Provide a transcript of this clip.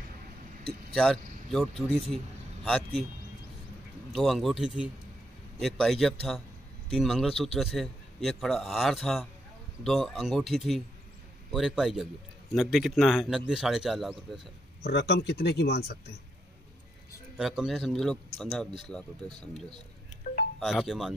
4 जोड़ चूड़ी थी हाथ की, 2 अंगूठी थी, एक पाइजब था, 3 मंगलसूत्र थे, एक बड़ा हार था, 2 अंगूठी थी और एक पाइजब। नकदी कितना है? नकदी 4.5 लाख रुपए सर। और रकम कितने की मान सकते हैं? रकम है समझो लोग 15-20 लाख रुपए समझो सर आज के मान।